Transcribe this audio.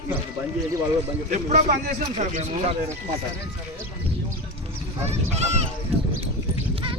బంద్ చేయండి, వాళ్ళు కూడా బంద్ చేస్తారు. ఎప్పుడో బంద్ చేసాం సార్ మేము.